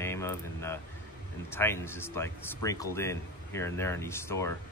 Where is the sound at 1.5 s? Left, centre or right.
Centre.